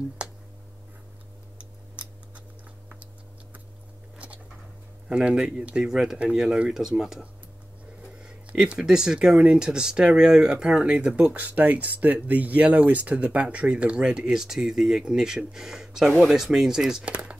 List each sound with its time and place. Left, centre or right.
0.2 s a sound: centre
1.6 s scissors: right
5.0 s speech: centre
17.0 s speech: right